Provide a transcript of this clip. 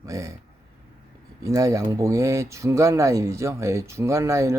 예. 이날 양봉의 중간 라인이죠. 예, 중간 라인을.